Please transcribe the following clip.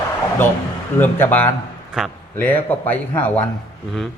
ดอกเริ่มจะบาน ครับ แล้วก็ไปอีก5 วัน อือฮึ